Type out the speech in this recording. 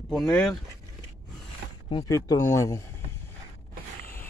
Poner un filtro nuevo.